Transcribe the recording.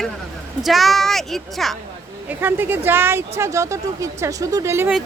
যা ইচ্ছা এখান থেকে, যা ইচ্ছা, যতটুকু ইচ্ছা, শুধু ডেলিভারি।